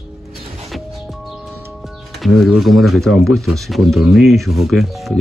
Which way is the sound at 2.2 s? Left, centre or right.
Centre.